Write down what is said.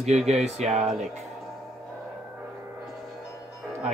Good guys, yeah, like.